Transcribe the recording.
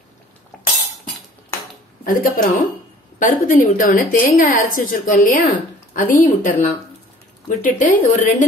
அதுக்கப்புறம் பருப்பு தண்ணி விட்டோடனே தேங்காய் அரைச்சி வச்சிருக்கோம் இல்லையா, அதையும் விட்டுறலாம். விட்டுட்டு ஒரு 2